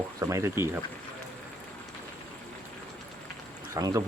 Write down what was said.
สมัยตะกี้ครับ สังส